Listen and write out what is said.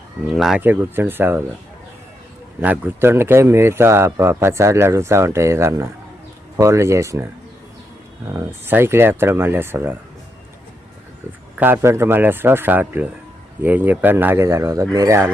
నాకే గుర్తుండి సావదు. నాకు గుర్తుండకే మీతో 10 సార్లు అడుగుతూ ఉంటాయి ఏదన్నా ఫోన్లు చేసిన. సైకిల్ యాత్ర మల్లేశ్వరరావు, కార్పెంటర్ మల్లేశ్వరరావు షార్ట్లు ఏం చెప్పాను నాకే తెలియదు, మీరే.